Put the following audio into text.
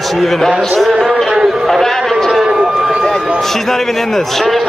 She even in this? She's not even in this.